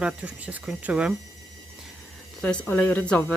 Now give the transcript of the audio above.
Akurat już mi się skończyły. To jest olej rydzowy.